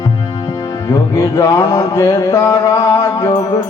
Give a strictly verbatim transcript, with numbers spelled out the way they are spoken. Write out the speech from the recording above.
જોગી જાણજે તારા જોગ.